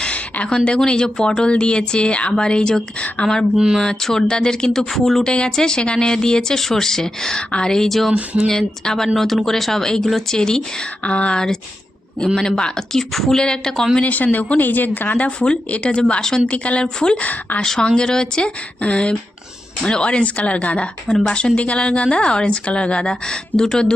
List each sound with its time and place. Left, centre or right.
0.0 s a sound: left
0.5 s speech: centre
3.2 s speech: centre
3.8 s speech: centre
8.1 s speech: right
8.4 s speech: centre
11.0 s speech: left
12.9 s speech: centre
14.0 s speech: left
15.4 s speech: left